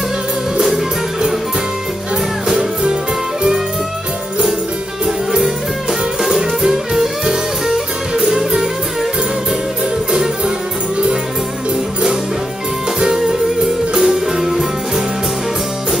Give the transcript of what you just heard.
(no speech)